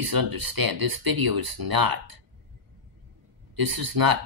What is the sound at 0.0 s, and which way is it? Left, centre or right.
Speech, right.